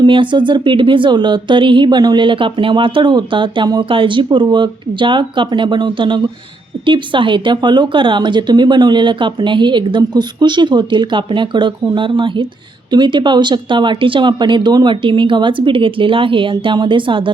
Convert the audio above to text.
तुम्ही असंच जर पीठ भिजवलं तरीही बनवलेल्या कापण्या वातड होतात. त्यामुळे काळजीपूर्वक ज्या कापण्या बनवताना टिप्स आहेत त्या फॉलो करा, म्हणजे तुम्ही बनवलेल्या कापण्याही एकदम खुसखुशीत होतील, कापण्या कडक होणार नाहीत. तुम्ही ते पाहू शकता, वाटीच्या मापाने 2 वाटी मी गव्हाचं पीठ घेतलेलं आहे आणि त्यामध्ये साधारण.